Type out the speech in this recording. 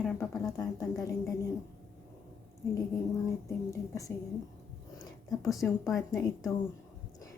Meron pa pala tayong tanggalin ganyan. Nagiging mga itim din kasi yan. Tapos yung part na ito,